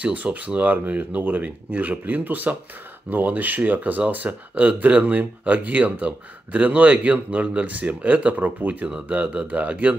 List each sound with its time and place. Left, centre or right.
0.0 s speech: right